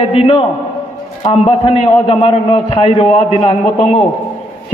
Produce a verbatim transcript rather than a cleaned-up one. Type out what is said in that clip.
Dino Ambasani ojamarokno sairo dino angbo tongo.